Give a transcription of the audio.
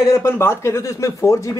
अगर अपन बात करें तो इसमें 4 GB।